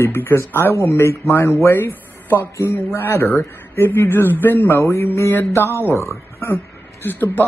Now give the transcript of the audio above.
Because I will make mine way fucking radder if you just Venmo me $1. Just $1.